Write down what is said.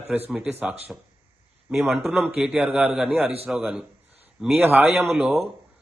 Press మీటే సాక్ష్యం. మేము అంటున్నాం కేటీఆర్ గారు కానీ హరీష్ రావు కానీ, మీ హాయములో